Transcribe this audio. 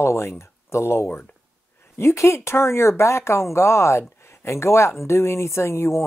Following the Lord. You can't turn your back on God and go out and do anything you want.